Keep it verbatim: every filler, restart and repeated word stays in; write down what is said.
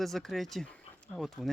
Закриті, а от вони.